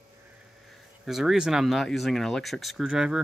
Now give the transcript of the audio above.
There's a reason I'm not using an electric screwdriver.